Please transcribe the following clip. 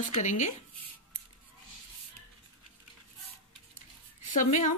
करेंगे। सब में हम।